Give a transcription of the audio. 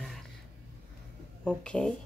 Ok.